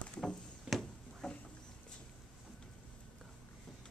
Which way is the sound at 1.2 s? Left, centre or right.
Centre.